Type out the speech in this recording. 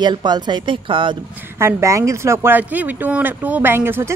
Real pearls అయితే కాదు. And బ్యాంగిల్స్లో కూడా వచ్చి ఇవి టూ బ్యాంగిల్స్ వచ్చి.